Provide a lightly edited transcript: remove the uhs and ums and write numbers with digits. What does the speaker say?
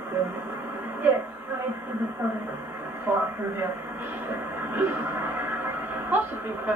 Yeah, I need to the Possibly.